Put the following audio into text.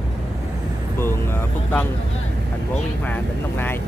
Phường Phước Tân, thành phố Biên Hòa, tỉnh Đồng Nai.